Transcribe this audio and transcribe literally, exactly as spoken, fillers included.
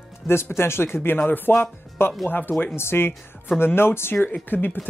This potentially could be another flop, but we'll have to wait and see. From the notes here, it could be potentially